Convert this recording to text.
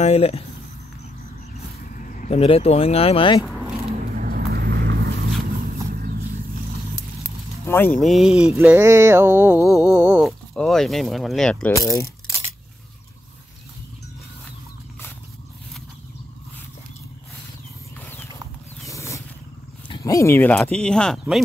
ายๆเลย จำจะได้ตัวง่ายๆไหม ไม่มีอีกแล้ว โอ้ยไม่เหมือนวันแรกเลย ไม่มีเวลาที่ห้าไม่